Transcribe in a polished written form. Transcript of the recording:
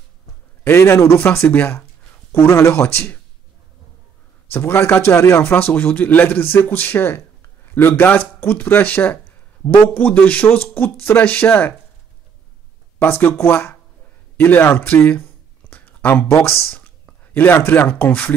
Eye ne ɖo France gbea, courant le xɔ tsi. C'est pourquoi quand tu arrives en France aujourd'hui, l'électricité coûte cher. Le gaz coûte très cher. Beaucoup de choses coûtent très cher. Parce que quoi? Il est entré en boxe, il est entré en conflit.